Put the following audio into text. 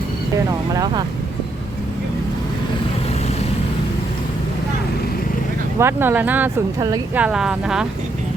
เดินออกมาแล้วค่ะ วัดนรนาถสุนทริการามนะคะ